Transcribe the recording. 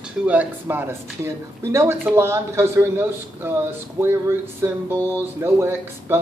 2x minus 10. We know it's a line because there are no square root symbols, no exponents.